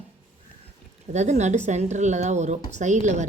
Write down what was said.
அதாவது நடு சென்டரில் தான் வரும், சைடில் வர.